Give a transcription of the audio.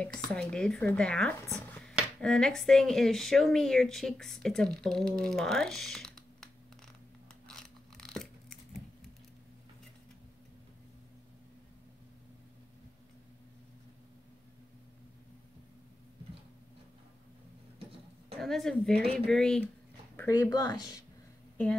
Excited for that. And the next thing is Show Me Your Cheeks. It's a blush. And that's a very, very pretty blush. And